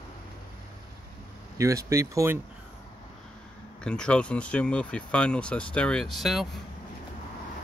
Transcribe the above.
USB point, controls on the steering wheel for your phone, also stereo itself.